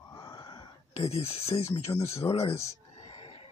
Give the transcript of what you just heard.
de 16 millones de dólares.